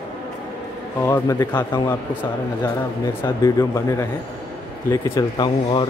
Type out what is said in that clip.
और मैं दिखाता हूँ आपको सारा नज़ारा, मेरे साथ वीडियो बने रहें, लेके चलता हूँ। और।